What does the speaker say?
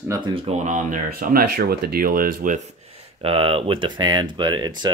Nothing's going on there. So I'm not sure what the deal is with the fans, but it's